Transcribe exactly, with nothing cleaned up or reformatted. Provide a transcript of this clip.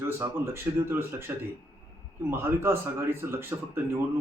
ज्यावेळेस आपण लक्ष देऊ त्यावेळेस लक्षात येईल की महाविकास आघाडीचं लक्ष फक्त निवडणूक.